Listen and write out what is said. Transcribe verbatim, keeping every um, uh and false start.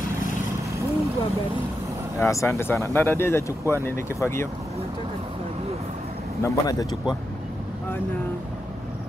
Mungu abariki. Asante sana. Na dadi hajachukua nini kifagio? Anataka kifagio. Na mbona hajachukua? Ana.